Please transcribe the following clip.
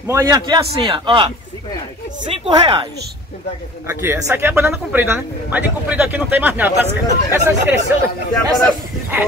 Moinha aqui é assim, ó. R$5. Aqui, essa aqui é banana comprida, né? Mas de comprida aqui não tem mais nada. Essas cresceu. Essas.